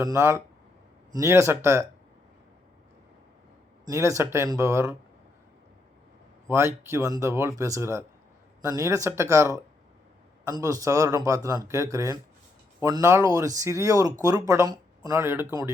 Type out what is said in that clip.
சொன்னால் நீலசட்டை என்பவர் வாய்க்கு வந்த போல் பேசுகிறார். நான் நீலசட்டைக்காரர் அன்பு சகோதரிடம் பார்த்து நான் கேட்கிறேன், உன்னால் ஒரு சிறிய ஒரு குறும்படம் உன்னால் எடுக்க முடியும்.